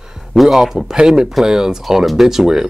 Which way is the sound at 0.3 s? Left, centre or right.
Centre.